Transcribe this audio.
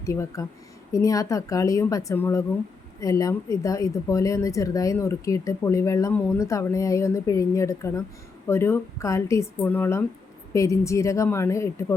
വെക്കാം. ഇനി ആ തക്കാളിയും പച്ചമുളകും എല്ലാം ഇതുപോലെ ഒന്ന് ചെറുതായി നുറുക്കിയിട്ട് പുളിവെള്ളം 3 തവണയായി ഒന്ന് പിഴിഞ്ഞെടുക്കണം. ഒരു 1/4 ടീസ്പൂണോളം പെരിഞ്ജീരകമാണ് ഇട്ട്.